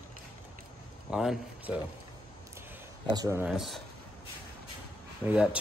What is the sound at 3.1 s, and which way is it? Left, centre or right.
Speech, centre.